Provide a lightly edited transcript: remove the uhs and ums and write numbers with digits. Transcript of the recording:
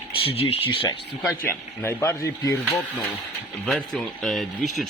36. Słuchajcie, najbardziej pierwotną wersją 200.